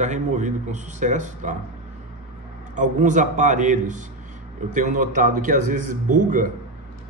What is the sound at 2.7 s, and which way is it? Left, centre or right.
Speech, right.